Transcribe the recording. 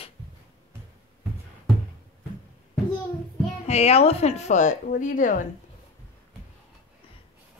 Hey, Elephant Foot, what are you doing?